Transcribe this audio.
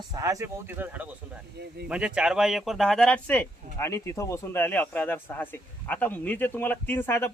600 भाऊ तिथं झाडं बसून राहिले, म्हणजे 4 बाय 1 वर 10,800 आणि तिथं बसून राहिले 11,600. आता मी जे तुम्हाला 3-6चा.